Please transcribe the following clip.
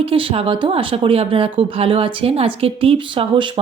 স্বাগত। আশা করি আপনারা খুব ভালো আছেন। আজকে টিপস সহ।